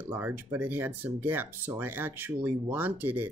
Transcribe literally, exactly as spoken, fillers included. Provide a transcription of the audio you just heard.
Large, but it had some gaps, so I actually wanted it.